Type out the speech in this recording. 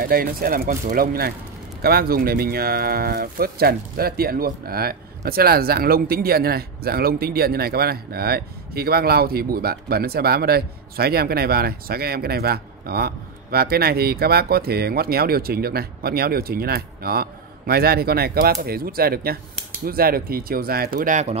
Đây nó sẽ là một con chổi lông như này. Các bác dùng để mình phớt trần rất là tiện luôn. Đấy. Nó sẽ là dạng lông tĩnh điện như này, dạng lông tĩnh điện như này các bác này. Đấy. Khi các bác lau thì bụi bẩn nó sẽ bám vào đây. Xoáy cho em cái này vào này, xoáy cho em cái này vào. Đó. Và cái này thì các bác có thể ngoắt ngéo điều chỉnh được này, ngoắt ngéo điều chỉnh như này. Đó. Ngoài ra thì con này các bác có thể rút ra được nhá. Rút ra được thì chiều dài tối đa của nó.